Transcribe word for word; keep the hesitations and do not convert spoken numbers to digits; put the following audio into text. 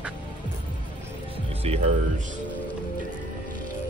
You see hers.